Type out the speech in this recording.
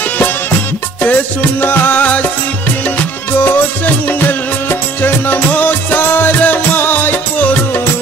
പേശുന്ന ആശിക്കിൻ ദോഷങ്ങൾ ക്ഷണമോ സാരമായി.